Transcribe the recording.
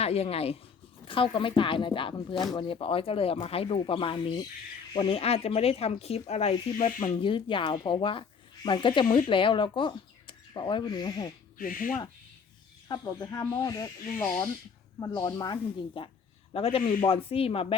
ยังไง เข้าก็ไม่ตายนะจ๊ะเพื่อนๆวันนี้ป้าอ้อยก็เลยเอามาให้ดูประมาณนี้ วันนี้อาจจะไม่ได้ทำคลิปอะไรที่แบบมันยืดยาว เพราะว่ามันก็จะมืดแล้วแล้วก็ ป้าอ้อยวันนี้โอ้โหเวียนหัว ขับรถไปห้าหม้อด้วยร้อนมันร้อนมากจริงๆจ้ะแล้วก็จะมีบอนซี่มาแบ